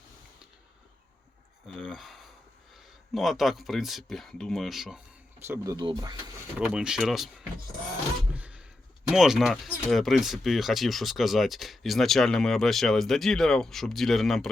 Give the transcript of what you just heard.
Ну, а так, в принципі, думаю, що все буде добре. Пробуємо ще раз. Можна, в принципі, хотів що сказати. Изначально ми обращались до дилерів, щоб дилери нам.